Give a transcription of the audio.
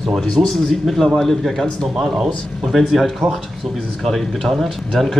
So, die Soße sieht mittlerweile wieder ganz normal aus. Und wenn sie halt kocht, so wie sie es gerade eben getan hat, dann könnt